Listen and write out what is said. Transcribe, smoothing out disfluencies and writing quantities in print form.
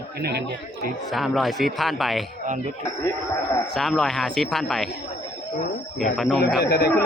310ผ่านไป 350ผ่านไป เทพนมครับ แต่คุณ